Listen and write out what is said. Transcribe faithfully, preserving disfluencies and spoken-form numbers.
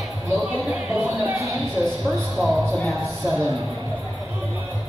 Logan Bowen of Kansas, first call to mat seven.